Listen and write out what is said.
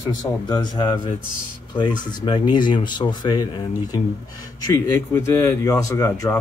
Epsom salt does have its place. It's magnesium sulfate, and you can treat ick with it. You also got drop.